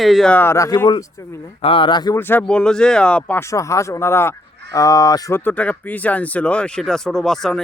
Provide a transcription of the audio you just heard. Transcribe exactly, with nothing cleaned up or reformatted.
এই আহ, রাকিবুল হ্যাঁ, রাকিবুল সাহেব বললো যে পাঁচশো হাঁস ওনারা সত্তর টাকা পিস আনছিল, সেটা ছোটো বাচ্চা।